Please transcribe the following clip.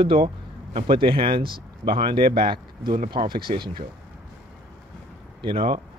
The door and put their hands behind their back doing the palm fixation drill. You know?